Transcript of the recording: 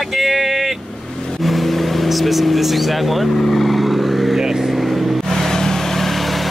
This exact one? Yes.